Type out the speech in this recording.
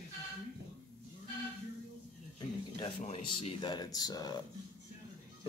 And you can definitely see that it's